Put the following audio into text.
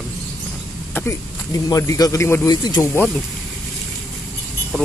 Tapi 53 ke 52 itu jauh banget loh. Perlu.